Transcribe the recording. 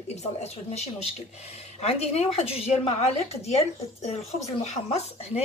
الابزار الأسود ماشي مشكل. عندي هنايا واحد جوج ديال المعالق ديال الخبز المحمص. هنا.